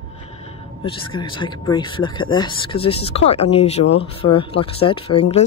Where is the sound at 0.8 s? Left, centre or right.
Centre.